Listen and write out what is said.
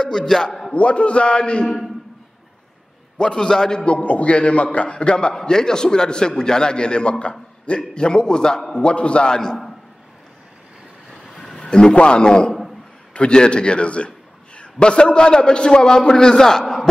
Segujja, watuzaani, watuzaani gwe okugenda e Makka? Gamba yali tasuubira nti Segujja anaagenda e Makka. Yamubuuza, watuzaani? Emikwano tugyetegereze. Baseruganda abekitiibwa bampuliriza.